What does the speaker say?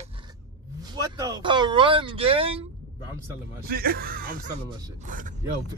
What the? A run, gang. Bro, I'm selling my shit. I'm selling my shit. Yo,